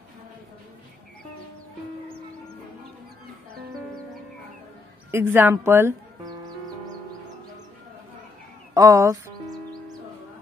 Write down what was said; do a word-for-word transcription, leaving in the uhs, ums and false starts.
Example of.